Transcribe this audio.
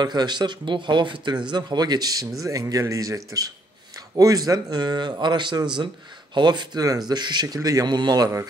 Arkadaşlar bu hava filtrenizden hava geçişinizi engelleyecektir. O yüzden araçlarınızın hava filtrelerinizde şu şekilde yamulmalar.